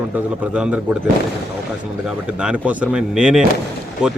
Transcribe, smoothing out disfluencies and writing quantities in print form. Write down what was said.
రోజుల్లో ప్రజలందరికీ కూడా తెలిసేటువంటి అవకాశం ఉంది. కాబట్టి దానికోసమే నేనే కోతి.